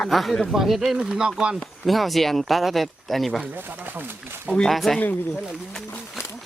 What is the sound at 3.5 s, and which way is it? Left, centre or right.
Speech, right.